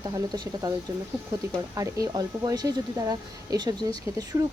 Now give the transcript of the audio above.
তাহলে তো সেটা তাদের জন্য খুব ক্ষতিকর। আর এই অল্প বয়সেই যদি তারা এইসব জিনিস খেতে শুরু।